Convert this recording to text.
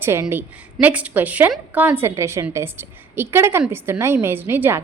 చేయండి. Next question, concentration test. ఇక్కడ కనిపిస్తున్న ఇమేజ్ని.